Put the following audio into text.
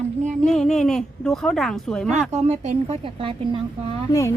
เนี่ย นี่นี่นี่ดูเขาด่างสวยมาก ถ้าก็ไม่เป็นก็จะกลายเป็นนางฟ้า นี่